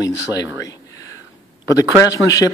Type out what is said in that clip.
Slavery. But the craftsmanship